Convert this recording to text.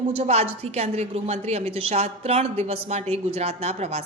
મુજબ આજથી કેન્દ્રીય ગૃહમંત્રી અમિત શાહ 3 દિવસ માટે ગુજરાતના પ્રવાસે.